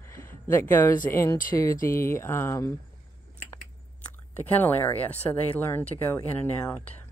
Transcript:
that goes into the kennel area, so they learn to go in and out.